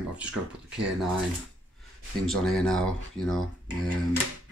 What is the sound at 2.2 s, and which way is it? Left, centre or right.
Speech, centre.